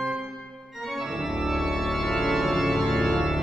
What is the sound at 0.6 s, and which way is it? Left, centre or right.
Organ, centre.